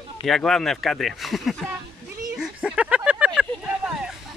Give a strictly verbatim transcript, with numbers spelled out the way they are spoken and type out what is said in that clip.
Я главное в кадре.